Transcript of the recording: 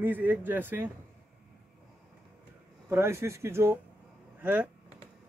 एक जैसे। प्राइस इसकी जो है।